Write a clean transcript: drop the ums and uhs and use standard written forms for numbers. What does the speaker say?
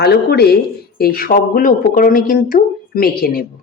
ভালো করে এই সবগুলো উপকরণই কিন্তু মেখে নেব।